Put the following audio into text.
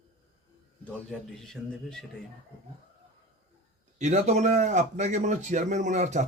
দল যা ডিসিশন দেবে সেটাই আমি করব। এরা তো মানে আপনাকে মানে চেয়ারম্যান মানে আর।